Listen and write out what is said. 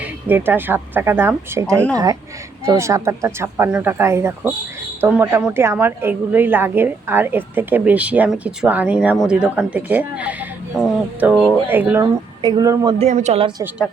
যেটা 7 টাকা দাম সেটাই খায়। তো 7 8টা 56 টাকা, এই দেখো। তো মোটামুটি আমার এগুলোই লাগে, আর এর থেকে বেশি আমি কিছু আনি না মুদি দোকান থেকে। তো এগুলোর মধ্যে আমি চলার চেষ্টা।